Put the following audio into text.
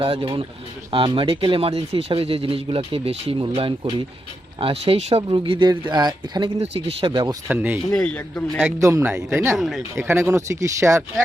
যেমন medical emergency হিসাবে যে জিনিসগুলোকে বেশি মূল্যায়ন করি, সেই সব রুগীদের এখানে কিন্তু চিকিৎসা ব্যবস্থা নেই, নেই, একদম নেই, একদম নাই, তাই না? একদম নেই। এখানে কোনো চিকিৎসার।